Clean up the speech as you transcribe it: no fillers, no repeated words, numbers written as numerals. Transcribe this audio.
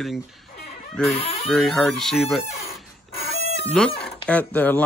Getting very, very hard to see, but look at the